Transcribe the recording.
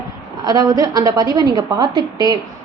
அதாவது அந்த பதிவை நீங்கள் பார்த்துக்கிட்டே.